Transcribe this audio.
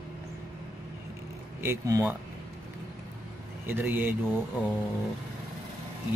एक इधर ये जो।